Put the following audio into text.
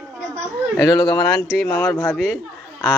এটা হলো আমার আন্টি, মামার ভাবি।